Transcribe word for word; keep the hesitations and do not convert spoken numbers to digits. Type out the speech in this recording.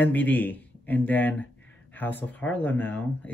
N B D, and then House of Harlow now.